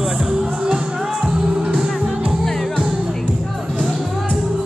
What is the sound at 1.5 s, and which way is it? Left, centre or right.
Music, right.